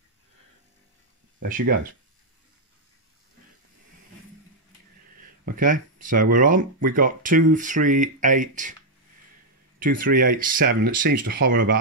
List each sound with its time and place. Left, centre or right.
5.4 s speech: right
9.8 s speech: right